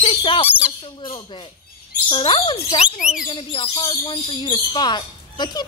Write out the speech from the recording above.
Sticks out just a little bit. So that one's definitely going to be a hard one for you to spot, but keep